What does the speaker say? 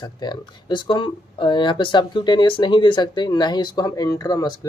सकते हैं। इसको हम यहाँ पे सबक्यूटेनियस नहीं दे सकते, ना ही इसको हम इंट्रामस्कुलर।